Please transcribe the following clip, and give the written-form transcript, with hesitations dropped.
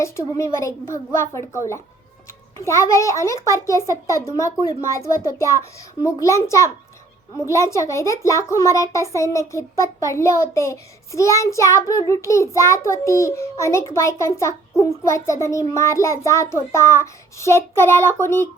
पार्श्वभूमीवर एक भगवा फडकवला. त्यावेळी अनेक परकीय सत्ता धुमाकूळ माजवत होत्या. मुघलांच्या कैदेत लाखो मराठा सैन्य खितपत पडले होते. स्त्रियांची आबरू लुटली जात होती. अनेक बायकांचा कुंकवाचा धनी मारला जात होता. शेतकऱ्याला कोणी